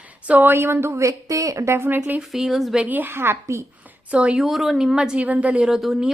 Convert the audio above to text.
So ಈ ಒಂದು ವ್ಯಕ್ತಿ definitely feels very happy. So ಇವರು ನಿಮ್ಮ ಜೀವನದಲ್ಲಿರೋದು, ನೀವು.